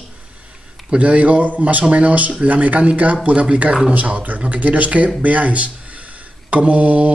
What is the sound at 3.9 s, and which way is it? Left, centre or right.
Speech, right.